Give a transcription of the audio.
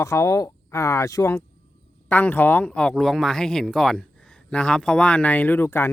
เขา ช่วง ตั้งท้องออกรวงมาให้เห็นก่อน นะครับ เพราะว่าในฤดูกาล